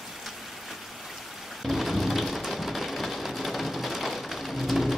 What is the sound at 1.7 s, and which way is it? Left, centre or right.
Rain, centre.